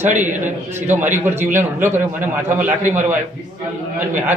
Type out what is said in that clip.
ચડી અને સીધો મારી ઉપર જીવલેણ હુમલો કર્યો. મને માથામાં લાકડી મારવા આવ્યો અને મેં હાથ